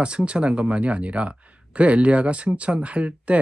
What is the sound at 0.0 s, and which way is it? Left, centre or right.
Speech, right.